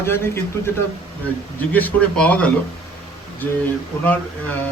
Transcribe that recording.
যায়নি, কিন্তু যেটা জিজ্ঞেস করে পাওয়া গেল যে ওনার